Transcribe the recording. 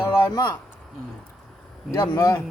อร่อยมาก เยี่ยมเลย